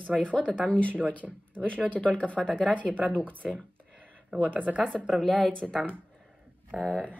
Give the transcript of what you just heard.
Свои фото там не шлете. Вы шлете только фотографии продукции. Вот, а заказ отправляете там.